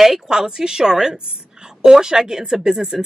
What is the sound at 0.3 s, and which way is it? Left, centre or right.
A woman's voice, centre.